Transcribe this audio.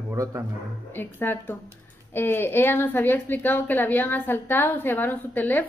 Alborotan, ¿verdad? Exacto. Ella nos había explicado que la habían asaltado, se llevaron su teléfono.